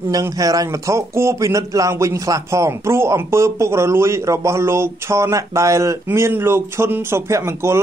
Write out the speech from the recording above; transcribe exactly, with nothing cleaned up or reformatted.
និងហិរញ្ញវត្ថុគួរពិនិត្យឡើងវិញខ្លះផង ព្រោះអំពើពុករលួយរបស់លោកឆនៈដែលមានលោកឈុនសុភមង្គល។